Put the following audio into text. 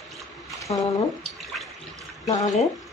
3 4.